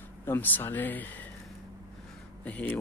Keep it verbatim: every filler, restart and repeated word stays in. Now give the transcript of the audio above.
ለምሳሌ ይሄ።